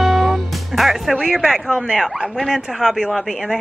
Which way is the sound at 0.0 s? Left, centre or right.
Centre.